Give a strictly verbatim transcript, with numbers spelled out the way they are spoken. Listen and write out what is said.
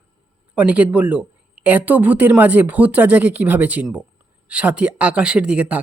অনিকেত বলল, এত ভূতের মাঝে ভূত রাজাকে কিভাবে চিনব? সাথী আকাশের দিকে তাক।